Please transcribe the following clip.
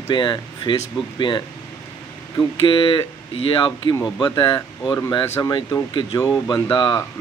पे हैं, फेसबुक पे हैं, क्योंकि ये आपकी मोहब्बत है। और मैं समझता हूँ कि जो बंदा।